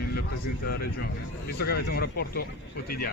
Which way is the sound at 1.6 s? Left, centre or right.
Left.